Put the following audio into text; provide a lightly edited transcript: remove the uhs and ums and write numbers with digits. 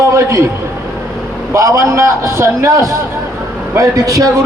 बाबाजी बाबांना संन्यास म्हणजे दीक्षागुरु.